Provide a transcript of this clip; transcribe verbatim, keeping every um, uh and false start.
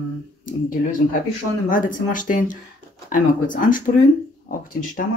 Die Lösung habe ich schon im Badezimmer stehen. Einmal kurz ansprühen, auch den Stamm.